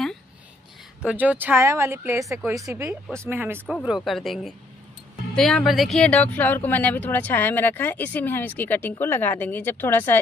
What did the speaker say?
तो जो छाया वाली प्लेस है कोई सी भी, उसमें हम इसको ग्रो कर देंगे। तो यहाँ पर देखिए डॉग फ्लावर को मैंने अभी थोड़ा छाया में रखा है, इसी में हम इसकी कटिंग को लगा देंगे। जब थोड़ा सा